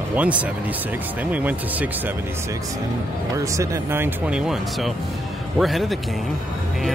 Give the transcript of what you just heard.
176. Then we went to 676, and we're sitting at 921. So we're ahead of the game. And